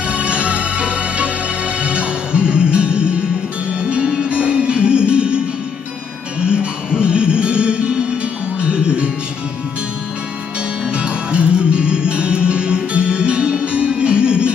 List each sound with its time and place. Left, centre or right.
0.1 s music: right
6.4 s music: right
10.9 s music: right